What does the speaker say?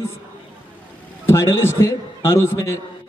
Finalist थे और उसमें।